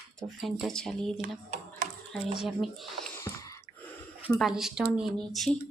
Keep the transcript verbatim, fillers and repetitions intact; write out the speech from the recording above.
তো ফ্যানটা চালিয়ে দিলাম। আর এই যে আমি বালিশটাও নিয়ে নিয়েছি।